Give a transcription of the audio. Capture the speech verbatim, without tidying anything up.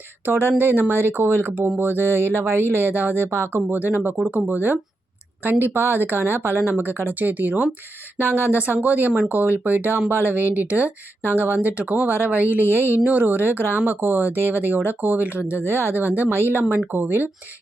தொடர்ந்து இந்த மாதிரி கோவிலுக்கு போகும்போது இல்லை வழியில் ஏதாவது பார்க்கும்போது நம்ம கொடுக்கும்போது கண்டிப்பாக அதுக்கான பலன் நமக்கு கிடச்சே தீரும். நாங்கள் அந்த சங்கோதி அம்மன் கோவில் போயிட்டு அம்பாளை வேண்டிட்டு நாங்கள் வந்துட்ருக்கோம். வர வழியிலேயே இன்னொரு ஒரு கிராம கோ தேவதையோட கோவில் இருந்தது. அது வந்து மயிலம்மன் கோவில்.